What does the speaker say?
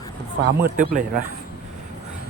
ฟ้ามืดตึ๊บเลยเห็นไหม